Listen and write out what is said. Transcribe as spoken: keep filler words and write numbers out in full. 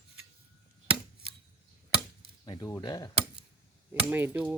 ไม่ดูเด้อครับ ไม่ดู